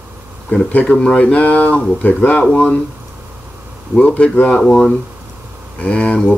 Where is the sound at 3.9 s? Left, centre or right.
Left.